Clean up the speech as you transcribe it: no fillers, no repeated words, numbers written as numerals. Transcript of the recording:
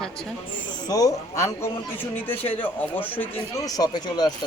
So uncommon কিছু নিতে চাইলে অবশ্যই কিন্তু শপে চলে আসতে।